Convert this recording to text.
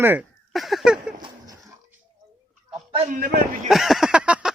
അപ്പ എന്നെ പേടിപ്പിക്കും.